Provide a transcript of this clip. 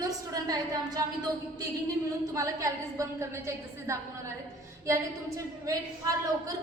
Student आहेत आमच्या. आम्ही दोघी तिघींनी मिळून तुम्हाला कॅलरीज बर्न करण्याचे एक्सरसाइज दाखवणार आहेत. याने तुमचे वेट फार लवकर.